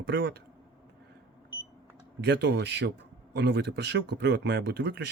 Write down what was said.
Прилад. Для того, щоб оновити прошивку, прилад має бути виключений.